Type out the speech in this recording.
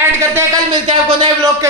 And करते हैं, कल मिलते हैं आपको नए व्लॉग के।